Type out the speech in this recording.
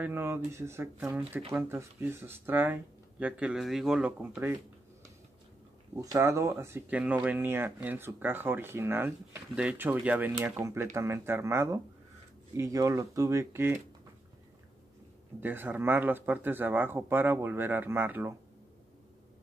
No dice exactamente cuántas piezas trae, ya que les digo, lo compré usado, así que no venía en su caja original. De hecho, ya venía completamente armado y yo lo tuve que desarmar las partes de abajo para volver a armarlo.